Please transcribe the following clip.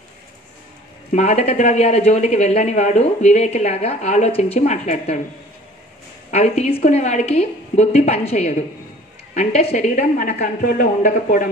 మాదక ద్రవ్యాల జోలికి వెళ్ళని వాడు వివేకిలాగా ఆలోచించి మాట్లాడతాడు. అవి తీసుకునే వాడికి బుద్ధి పనిచేయదు. అంటే శరీరం మన కంట్రోల్లో ఉండకపోవడం.